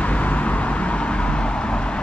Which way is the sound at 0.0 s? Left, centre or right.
Left.